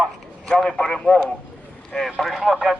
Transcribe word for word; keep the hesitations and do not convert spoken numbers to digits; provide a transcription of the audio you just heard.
Взяли перемогу. Е, Пройшло п'ять.